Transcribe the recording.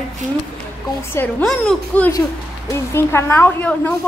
Aqui com o ser humano cujo ele tem canal e eu não vou.